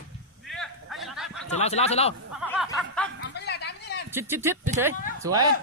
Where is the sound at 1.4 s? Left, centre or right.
Centre.